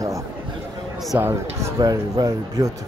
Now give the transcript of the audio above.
Zagreb is very, very beautiful.